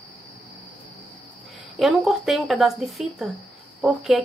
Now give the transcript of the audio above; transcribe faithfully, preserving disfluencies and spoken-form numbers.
Eu não cortei um pedaço de fita, porque